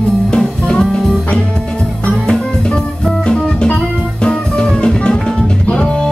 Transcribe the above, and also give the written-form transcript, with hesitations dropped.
(no speech)